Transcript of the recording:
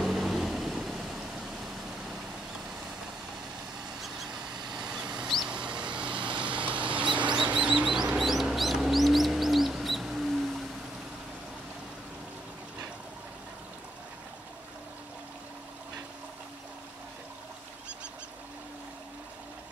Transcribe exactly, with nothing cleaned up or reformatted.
(no speech)